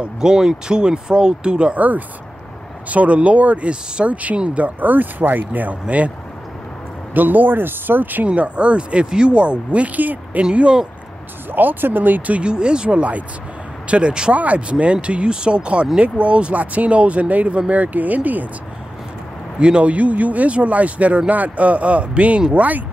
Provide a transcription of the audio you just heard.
Going to and fro through the earth. So the Lord is searching the earth right now, man. The Lord is searching the earth. If you are wicked and you don't, ultimately to you Israelites, to the tribes, man, to you so-called Negroes, Latinos, and Native American Indians. You know, you Israelites that are not being right.